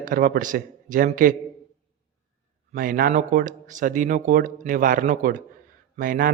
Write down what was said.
કરવા પડશે, જેમ કે મહિનાનો કોડ, સદીનો કોડ અને વારનો કોડ. મહિના.